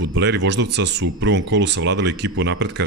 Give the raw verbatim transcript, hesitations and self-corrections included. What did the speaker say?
Fudbaleri Voždovca su u prvom kolu savladali ekipu Napretka.